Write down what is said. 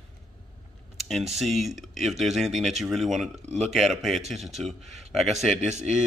and see if there's anything that you really want to look at or pay attention to. Like I said, this